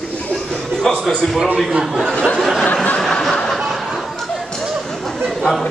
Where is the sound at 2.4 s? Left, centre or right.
Centre.